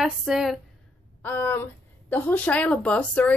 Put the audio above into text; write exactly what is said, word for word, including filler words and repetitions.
I said, um, the whole Shia LaBeouf story.